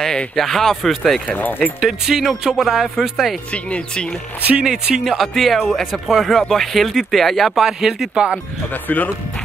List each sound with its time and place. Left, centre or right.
0.4 s speech: centre
1.2 s speech: left
1.8 s speech: centre
3.5 s speech: left
4.4 s speech: right
5.0 s speech: centre
8.8 s speech: left